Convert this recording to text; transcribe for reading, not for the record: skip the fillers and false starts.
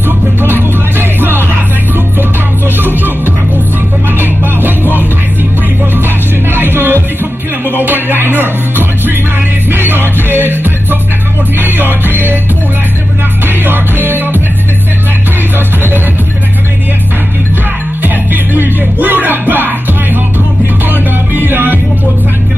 Up and rifles like laser. Like tuk tuk rounds or shoot shoot. Rebel sick from my 8 by Hong Kong. I see ravens flashing lighter. They come kill 'em with a one-liner. Country man is me or kid. Let's talk like I'm on me or kid. All life never not me or kid. I'm blessing the set like Jesus did. Keep it like a maniac sneaking crack. F it, we get wheel that back. My heart pumping on the beat like one more time. Can